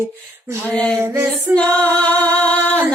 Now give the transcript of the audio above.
Вже весна.